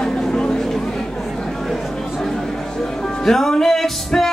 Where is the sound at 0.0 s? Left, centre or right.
Centre.